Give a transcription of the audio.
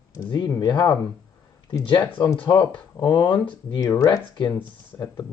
7. Wir haben die Jets on top und die Redskins at the